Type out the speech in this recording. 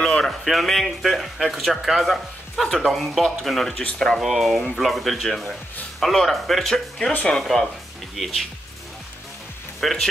Allora, finalmente eccoci a casa. Tra l'altro è da un botto che non registravo un vlog del genere. Allora, che ore sono tra l'altro? Le 10. Per